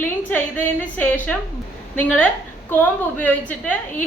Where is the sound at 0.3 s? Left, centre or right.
Centre.